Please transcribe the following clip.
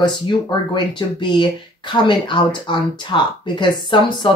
You are going to be coming out on top because some sort